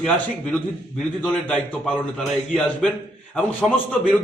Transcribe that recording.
ঐতিহাসিক বিরোধী দলের দায়িত্ব পালনে তারা এগিয়ে আসবেন এবং সমস্ত বিরোধী।